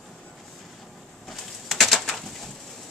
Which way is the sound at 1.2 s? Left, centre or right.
Centre.